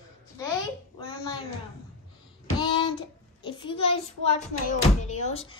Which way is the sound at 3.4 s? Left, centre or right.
Centre.